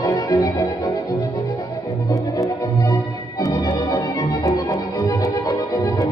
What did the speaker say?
(no speech)